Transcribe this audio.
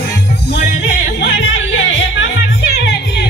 मोड़े मोड़ाइए हम खेली।